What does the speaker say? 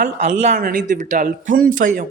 அல்லாஹ் நினைத்து விட்டால் குன் ஃபய.